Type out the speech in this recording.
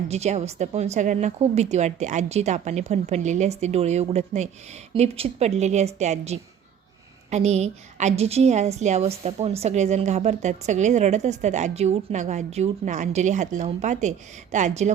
आजीची अवस्था पाहून सगळ्यांना खूप भीती वाटते. आजी तापाने फणफणलेली असते, डोळे उघडत नाही, निश्चित पडलेली असते आजी. आणि आजीची असली अवस्था पाहून सगळेजण घाबरतात, सगळे रडत असतात, आजी उठ ना गं, आजी उठ ना. अंजली हात लावून पाहते तर आजीला.